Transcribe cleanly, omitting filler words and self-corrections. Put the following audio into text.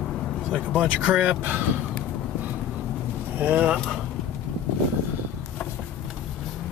It's like a bunch of crap. Yeah.